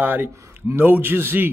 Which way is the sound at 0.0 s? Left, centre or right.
Right.